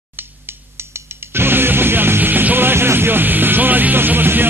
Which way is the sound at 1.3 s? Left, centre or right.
Right.